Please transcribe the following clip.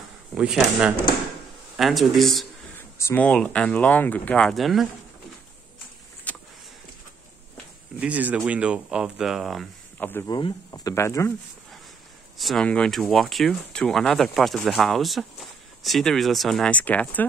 We can enter this small and long garden. This is the window of the room, of the bedroom. So I'm going to walk you to another part of the house. See, there is also a nice cat.